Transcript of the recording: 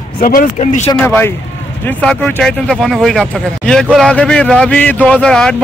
ज़बरदस्त कंडीशन में भाई, जिन साहब को भी चाहिए तो उनसे फ़ोन वही रब्ता करें। ये एक और आगे भी रावी 2008।